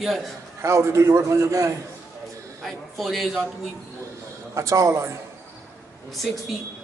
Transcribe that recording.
Yes. How often do you work on your game? Like 4 days out the week. How tall are you? 6 feet.